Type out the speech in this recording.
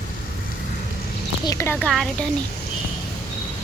इकडं गार्डन आहे.